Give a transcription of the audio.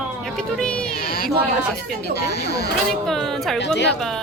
야키토리 이거 맛있겠는데? 그러니까 잘 구웠나봐.